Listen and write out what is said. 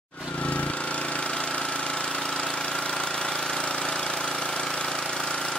(no speech)